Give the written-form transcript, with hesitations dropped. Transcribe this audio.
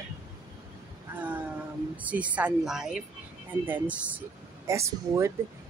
Si Sun Life, and then si S-Wood.